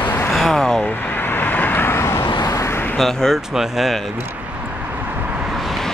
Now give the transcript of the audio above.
Ow. That hurts my head.